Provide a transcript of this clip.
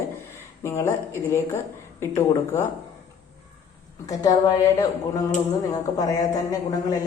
നിങ്ങൾ ഇതിലേക്ക് ഇട്ട് കൊടുക്കുക. കറ്റാർവാഴയുടെ ഗുണങ്ങളൊന്നും നിങ്ങൾക്ക് പറയാതെ തന്നെ ഗുണങ്ങളെല്ലാം.